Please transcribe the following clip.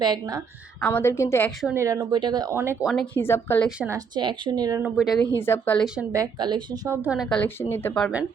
Bag না, আমাদের কিন্তু 199 টাকায় অনেক অনেক হিজাব কালেকশন আসছে। 199 টাকায় হিজাব collection, bag collection, সব ধরনের কালেকশন নিতে পারবেন।